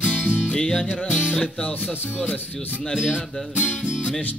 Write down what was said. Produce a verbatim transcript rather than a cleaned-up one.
И я не раз летал со скоростью снаряда меж.